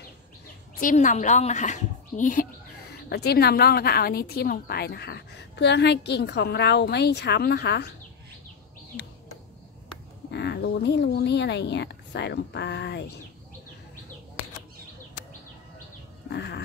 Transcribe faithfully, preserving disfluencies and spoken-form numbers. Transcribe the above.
จิ้มนำร่องนะคะนี่ เราจิ้มนำร่องแล้วก็เอาอันนี้ทิ่มลงไปนะคะเพื่อให้กิ่งของเราไม่ช้ำนะคะ อ่ารูนี่รูนี่อะไรเงี้ยใส่ลงไป นะคะ